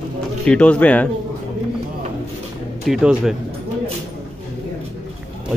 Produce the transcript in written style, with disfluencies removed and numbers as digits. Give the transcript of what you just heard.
टीटोज़ पे हैं, टीटोज़ पे। और।